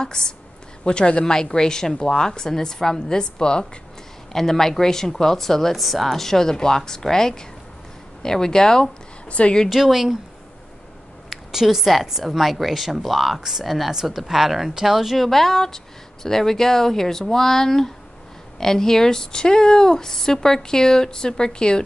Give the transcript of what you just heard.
Which are the migration blocks, and this from this book and the migration quilt. So let's show the blocks, Greg. There we go. So you're doing two sets of migration blocks, and that's what the pattern tells you about. So there we go. Here's one, and here's two. Super cute, super cute.